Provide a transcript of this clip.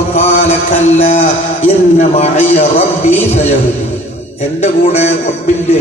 ഖാല കല്ലാ ഇന്ന മഅയ റബ്ബി സയഹ്ദീൻ. എന്റെ കൂടെ റബ്ബിന്റെ.